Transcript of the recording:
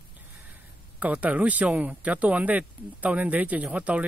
Kaum tawm lub xyoo, cov tuaj ua ntej tau ntev ntev ces nyuam qhuav tau li.